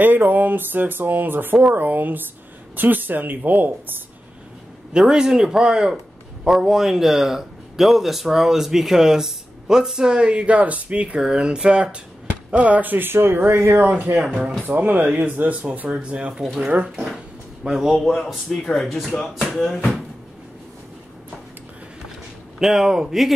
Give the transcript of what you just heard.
8 ohms, 6 ohms, or 4 ohms to 70 volts. The reason you probably are wanting to go this route is because, let's say you got a speaker. In fact, I'll actually show you right here on camera. So I'm going to use this one for example here. My Lowel speaker I just got today. Now, you can